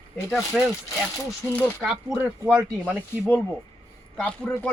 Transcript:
এটা ফ্রেন্ডস এত সুন্দর কাপড়ের কোয়ালিটি, মানে কি বলবো, কাপড়ের।